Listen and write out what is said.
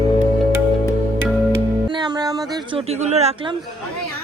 আমরা আমাদের চটিগুলো রাখলাম।